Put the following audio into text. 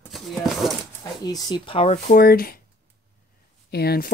We have a IEC power cord and